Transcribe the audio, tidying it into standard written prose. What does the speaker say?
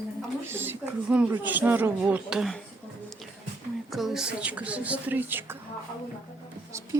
Всі кругом ручна робота. Ой, яка лисичка, сестричка.